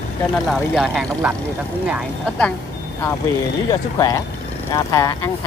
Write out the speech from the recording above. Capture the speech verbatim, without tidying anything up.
Cho nên là bây giờ hàng đông lạnh thì ta cũng ngại ít ăn à, vì lý do sức khỏe, à, thà ăn.